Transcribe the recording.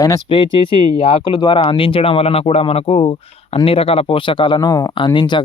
పైన స్ప్రే చేసి ఈ ఆకుల ద్వారా అందించడం వలన కూడా మనకు అన్ని రకాల పోషకాలను అందించ.